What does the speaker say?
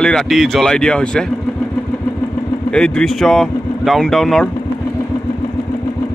ৰাতি জ্বলাই দিয়া হৈছে। এই দৃশ্য ডাউন টাউনৰ।